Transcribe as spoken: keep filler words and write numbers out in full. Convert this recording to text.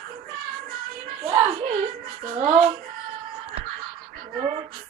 לא. לא.